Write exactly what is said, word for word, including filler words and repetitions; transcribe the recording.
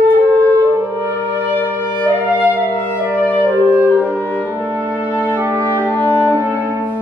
(no speech)